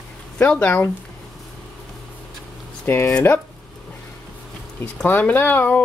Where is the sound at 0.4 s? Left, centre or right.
Centre.